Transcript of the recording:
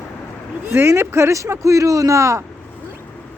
Zeynep karışma kuyruğuna.